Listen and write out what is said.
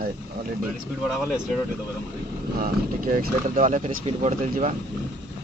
Already. Speed ବଢ଼ାବାଲେ accelerator ଟିକେ ଦବା। ହଁ, ଟିକେ ଏକ୍ସେଲେଟର ଦେବାଲେ ଫିର୍ ସ୍ପିଡ ବଢ଼ତେ ଯିବା।